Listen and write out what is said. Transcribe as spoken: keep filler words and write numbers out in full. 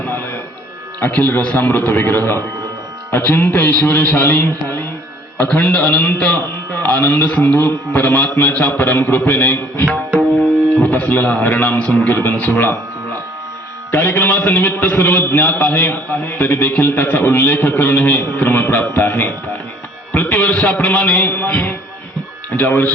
अखिल रसामृत विग्रह, अचिंत्य ऐश्वर्यशाली, अखंड अनंत आनंद सिंधू परमात्म्याच्या परमकृपेने होत असलेला हरिनाम संकीर्तन सोहळा. कार्यक्रमाचं निमित्त सर्व ज्ञात आहे, तरी देखील त्याचा उल्लेख करणे हे क्रमप्राप्त आहे. प्रतिवर्षाप्रमाणे ज्या वर्षी.